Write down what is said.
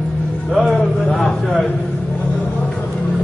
Да, гражданин начальник.